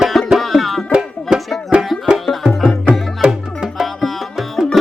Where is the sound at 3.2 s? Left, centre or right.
Centre.